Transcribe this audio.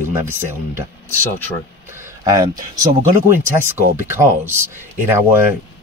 You'll never sit under. So true. So we're going to go in Tesco because in our